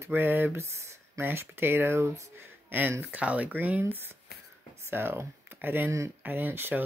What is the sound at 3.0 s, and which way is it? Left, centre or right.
Speech, right.